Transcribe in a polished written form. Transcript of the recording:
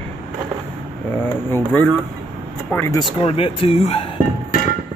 The old rotor, we're going to discard that too.